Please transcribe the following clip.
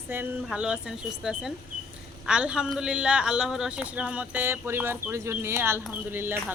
ভালো আছেন, সুস্থ আছেন। আলহামদুলিল্লাহ, আল্লাহর অশেষ রহমতে পরিবার পরিজন নিয়ে আলহামদুলিল্লাহ ভালো।